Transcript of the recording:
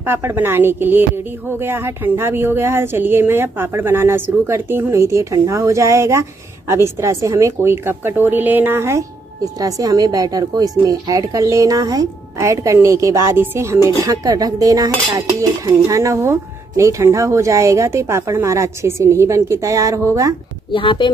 पापड़ बनाने के लिए रेडी हो गया है, ठंडा भी हो गया है। चलिए मैं अब पापड़ बनाना शुरू करती हूँ, नहीं तो ये ठंडा हो जाएगा। अब इस तरह से हमें कोई कप कटोरी लेना है। इस तरह से हमें बैटर को इसमें ऐड कर लेना है। ऐड करने के बाद इसे हमें ढक कर रख देना है ताकि ये ठंडा ना हो, नहीं ठंडा हो जाएगा तो ये पापड़ हमारा अच्छे से नहीं बन के तैयार होगा। यहाँ पे।